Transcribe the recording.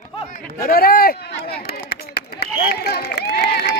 Ready.